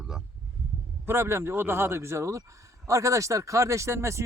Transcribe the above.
Problem değil. O daha da güzel olur. Arkadaşlar kardeşlenmesi.